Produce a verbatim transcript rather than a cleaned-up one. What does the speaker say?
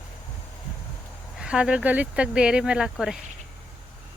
ಅದ್ರ ಗಲೀಜು ತೆಗ್ದು ಏರಿ ಮೇಲೆ ಹಾಕೋರೆ.